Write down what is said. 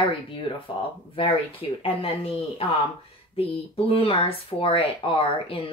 Very beautiful, very cute. And then the bloomers for it are in